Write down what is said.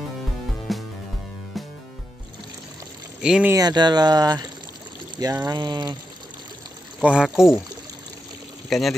Ini adalah yang kohaku. Ikannya di